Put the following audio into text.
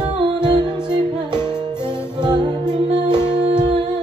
นั้นใช่พาจะกลับมา